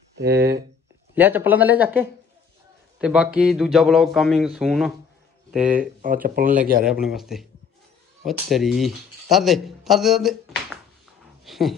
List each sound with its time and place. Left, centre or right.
0.2 s speech: right
1.1 s speech: centre
5.8 s speech: right
6.8 s speech: centre
11.4 s dog: centre